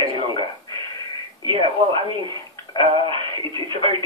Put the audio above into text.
Any longer. Yeah, well, I mean, it's a very